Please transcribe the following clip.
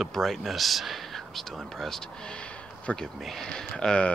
The brightness, I'm still impressed. Forgive me.